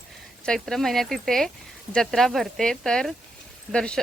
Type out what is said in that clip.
चैत्र महिन्यात तिथे जत्रा भरते, तर.